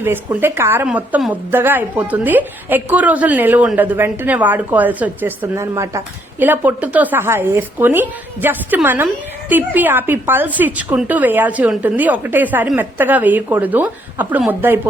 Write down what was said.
వేసుకుంటే కారం మొత్తం ముద్దగా అయిపోతుంది, ఎక్కువ రోజులు నిలువ ఉండదు, వెంటనే వాడుకోవాల్సి వచ్చేస్తుంది అనమాట. ఇలా పొట్టుతో సహా వేసుకుని జస్ట్ మనం తిప్పి ఆపి పల్స్ ఇచ్చుకుంటూ వేయాల్సి ఉంటుంది. ఒకటేసారి మెత్తగా వేయకూడదు, అప్పుడు ముద్ద అయిపోతుంది.